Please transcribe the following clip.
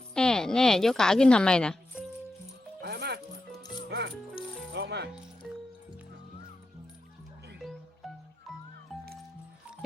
แน่แน่ยกขาขึ้นทำไมนะ มามา มา ลองมา